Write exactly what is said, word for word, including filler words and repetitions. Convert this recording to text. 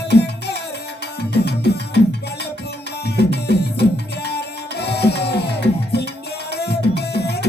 அலங்காரமா வளப்பு மாடு சிங்காரமா சிங்காரத்தை.